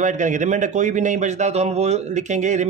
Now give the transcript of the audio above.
करेंगे। रिमाइंडर कोई भी नहीं बचता तो हम वो लिखेंगे।